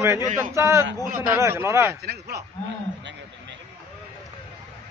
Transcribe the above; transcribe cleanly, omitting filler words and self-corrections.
Me nyuj txawj txawj kub xwb ntag cov no na.